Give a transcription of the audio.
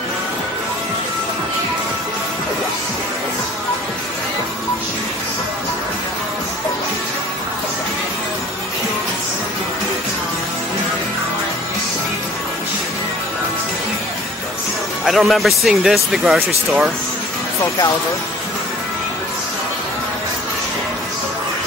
I don't remember seeing this at the grocery store. Soul Calibur.